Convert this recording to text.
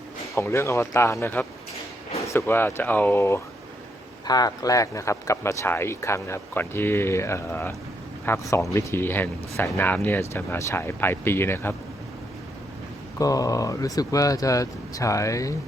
ของเรื่องอวตารนะครับ รู้สึกว่าจะเอา ภาคแรกนะครับ กลับมาฉายอีกครั้งนะครับ ก่อนที่ ภาค2วิถีแห่งสายน้ำเนี่ยจะมาฉายปลายปีนะครับ ก็รู้สึกว่าจะฉาย